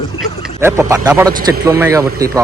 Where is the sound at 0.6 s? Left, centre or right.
Centre.